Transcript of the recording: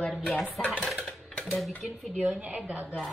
Luar biasa. Udah bikin videonya gagal.